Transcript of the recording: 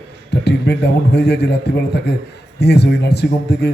তার ট্রিটমেন্ট এমন হয়ে যায় যে রাত্রিবেলা তাকে নিয়ে এসে ওই নার্সিংহোম থেকে।